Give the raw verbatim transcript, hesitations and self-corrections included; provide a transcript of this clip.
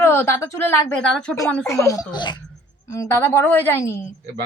দাদা চুলে লাগবে, দাদা ছোট মানুষ তোমার মতো। উম, দাদা বড় হয়ে যায়নি।